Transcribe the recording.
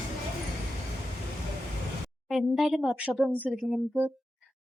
എന്തായാലും വർക്ക്ഷോപ്പിൽ വന്ന സ്ഥിതിക്ക് നമുക്ക്.